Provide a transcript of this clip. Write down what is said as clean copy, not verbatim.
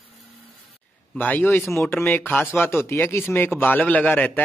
भाइयों, इस मोटर में एक खास बात होती है कि इसमें एक वाल्व लगा रहता है।